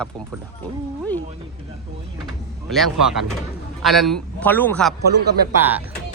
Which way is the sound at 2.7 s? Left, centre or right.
Centre.